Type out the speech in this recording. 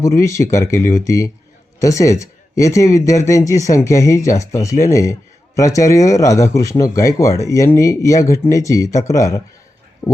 पूर्वी शिकार केली होती. तसेच येथे विद्यार्थ्यांची संख्याही जास्त असल्याने प्राचार्य राधाकृष्ण गायकवाड यांनी या घटनेची तक्रार.